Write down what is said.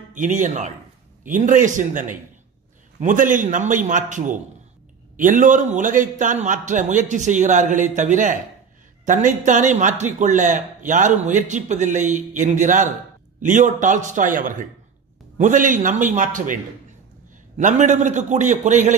இனிய நாள். இன்றைய சிந்தனை: முதலில் நம்மை மாற்றுவோம். எல்லோரும் உலகைத்தான் மாற்ற முயற்சி செய்கிறார்களே தவிர தன்னைத்தானே மாற்றிக்கொள்ள யாரும் முயற்சிப்பதில்லை என்கிறார் லியோ டால்ஸ்டாய் அவர்கள். முதலில் நம்மை மாற்ற வேண்டும். நம்மிடம் இருக்கக்கூடிய குறைகளை